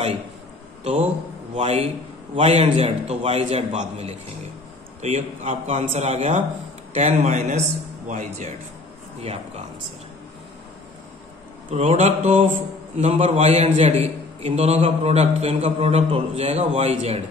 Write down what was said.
Y, तो Y Y and Z, तो Y Z बाद में लिखेंगे। तो ये आपका आंसर आ गया 10 minus Y Z, ये आपका answer. Product of number y and z, इन दोनों का प्रोडक्ट, तो इनका प्रोडक्ट हो जाएगा वाई जेड।